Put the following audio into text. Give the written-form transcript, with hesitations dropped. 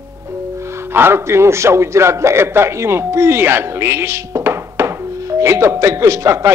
Harti nu saujratna eta impian Lis. Hidup teh geus.